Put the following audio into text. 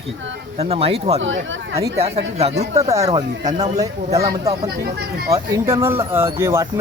त्यांना माहीत व्हावी आणि त्यासाठी जागरूकता तयार व्हावी. त्यांना मला त्याला म्हणतो आपण की इंटरनल जे वाटणं.